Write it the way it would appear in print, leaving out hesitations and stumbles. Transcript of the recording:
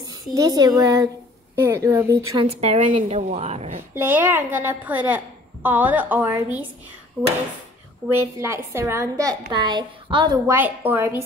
This it will be transparent in the water. Later, I'm gonna put all the Orbeez with like surrounded by all the white Orbeez.